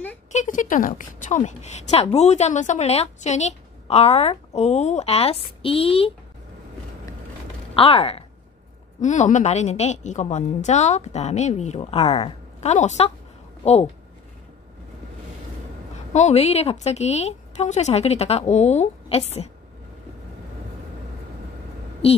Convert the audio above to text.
케이크 했잖아, 여기. 처음에. 자, rose 한번 써볼래요? 수연이? R, O, S, E, R. 엄마 말했는데, 이거 먼저, 그 다음에 위로 R. 까먹었어? O. 왜 이래, 갑자기? 평소에 잘 그리다가 O, S. E.